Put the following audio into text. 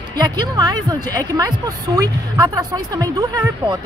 E aqui no Island é que mais possui atrações também do Harry Potter.